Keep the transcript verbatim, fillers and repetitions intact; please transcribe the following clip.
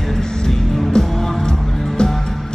Ever seen the one hopping it like.